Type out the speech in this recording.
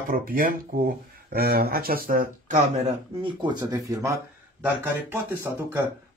Apropiem cu această cameră micuță de filmat, dar care poate să aducă